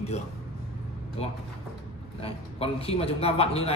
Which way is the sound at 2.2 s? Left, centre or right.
Centre.